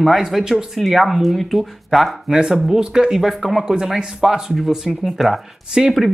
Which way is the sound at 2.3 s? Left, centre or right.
Centre.